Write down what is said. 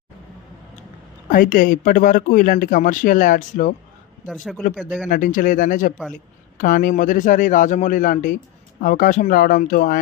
అయితే ఇప్పటి వరకు ఇలాంటి కమర్షియల్ యాడ్స్లో దర్శకులు పెద్దగా నటించలేదనే చెప్పాలి. కానీ మొదటిసారి రాజమౌళి లాంటి అవకాశం రావడంతో.